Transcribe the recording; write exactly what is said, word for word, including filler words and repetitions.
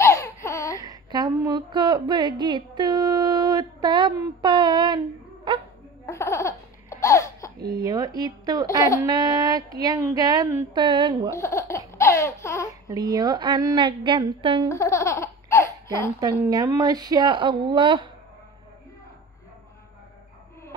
Kamu kok begitu tampan? Ah. Iyo itu anak yang ganteng. Wah. Lio anak ganteng. Gantengnya Masya Allah.